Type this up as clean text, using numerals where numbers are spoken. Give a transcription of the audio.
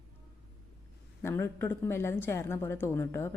നമ്മൾ ഇട്ട് കൊടുക്കുമ്പോൾ എല്ലാതും ചേർന്ന പോലെ തോന്നും കേട്ടോ.